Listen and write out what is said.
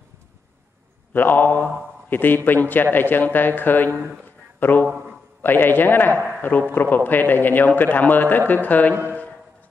ល្អជាទីពេញចិត្តអីចឹងទៅ ឃើញរូបអីអីចឹងណា រូបគ្រប់ប្រភេទដែលញាតិញោមគិតថាមើលទៅគឺឃើញ។